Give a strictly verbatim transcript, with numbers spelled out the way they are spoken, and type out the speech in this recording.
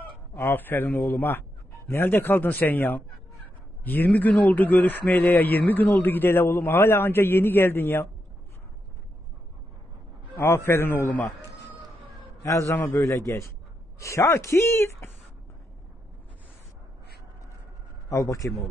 Aferin oğluma. Nerede kaldın sen ya? yirmi gün oldu görüşmeyeli ya. yirmi gün oldu gideli oğlum. Hala anca yeni geldin ya. Aferin oğluma. Her zaman böyle gel. Şakir. Al bakayım oğlum.